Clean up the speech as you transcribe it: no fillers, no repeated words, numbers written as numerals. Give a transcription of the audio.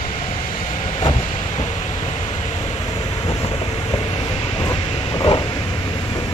(no speech)